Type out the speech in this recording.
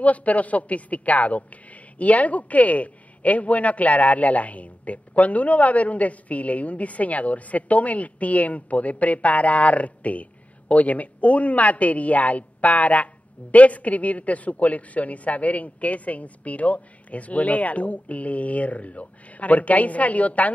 Pero sofisticado. Y algo que es bueno aclararle a la gente. Cuando uno va a ver un desfile y un diseñador se toma el tiempo de prepararte, óyeme, un material para describirte su colección y saber en qué se inspiró, es bueno Léalo. Tú leerlo. Para Porque ahí salió tanto.